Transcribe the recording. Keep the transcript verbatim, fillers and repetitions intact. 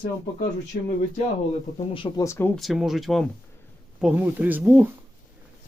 Я вам покажу, чим ми витягували, тому що пласкогубці можуть вам погнути різьбу.